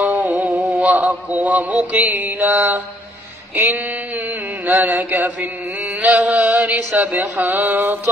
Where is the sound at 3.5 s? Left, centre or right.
Right.